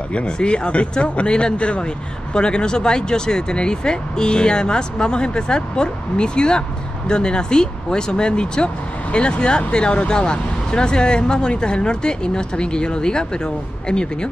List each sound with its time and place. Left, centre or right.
0.1 s speech: left